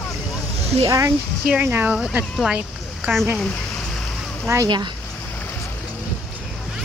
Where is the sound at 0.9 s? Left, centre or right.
Right.